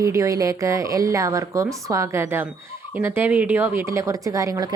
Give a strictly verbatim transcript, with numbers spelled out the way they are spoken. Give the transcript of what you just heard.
വീഡിയോയിലേക്ക് എല്ലാവർക്കും സ്വാഗതം. ഇന്നത്തെ വീഡിയോ വീട്ടിലെ കുറച്ച് കാര്യങ്ങളൊക്കെ.